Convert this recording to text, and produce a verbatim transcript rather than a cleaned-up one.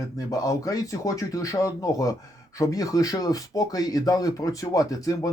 А українці хочуть лише одного, щоб їх лишили в спокої і дали працювати. Цим вони.